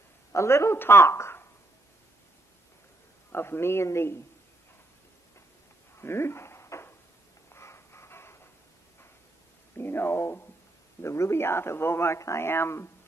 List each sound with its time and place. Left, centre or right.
0.3 s speech: left
3.3 s speech: left
5.9 s a sound: left
7.5 s music: left
9.8 s speech: left